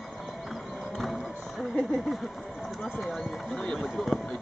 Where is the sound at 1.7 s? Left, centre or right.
Centre.